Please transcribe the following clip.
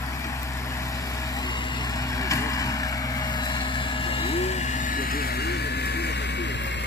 De ahí, yo fui ahí, yo.